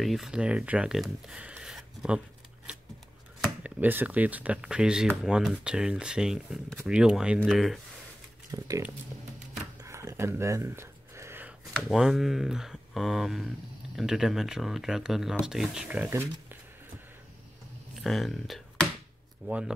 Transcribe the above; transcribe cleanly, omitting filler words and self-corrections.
Flare Dragon. Well, basically it's that crazy one turn thing, rewinder. Okay, and then one Interdimensional Dragon, Lost Age Dragon, and one.